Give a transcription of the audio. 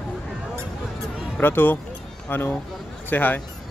Prathu, Anu, say hi.